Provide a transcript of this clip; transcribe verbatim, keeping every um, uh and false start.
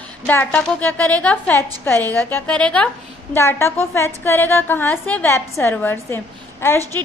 Data को क्या करेगा? फेच करेगा। क्या करेगा? डाटा को फेच करेगा। कहाँ से? वेब सर्वर से। एच।